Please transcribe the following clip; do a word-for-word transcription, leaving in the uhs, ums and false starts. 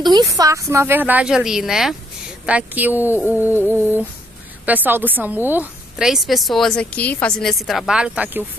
Um infarto, na verdade, ali, né? Tá aqui o, o, o pessoal do SAMU, três pessoas aqui fazendo esse trabalho. Tá aqui o,